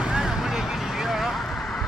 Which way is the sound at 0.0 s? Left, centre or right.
Centre.